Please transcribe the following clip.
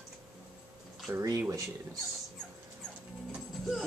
3 wishes.